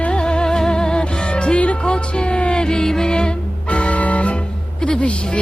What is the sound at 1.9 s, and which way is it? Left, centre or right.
Music, left.